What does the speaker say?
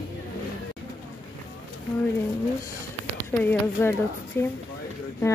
Öyleymiş. Şöyle yazıları da tutayım.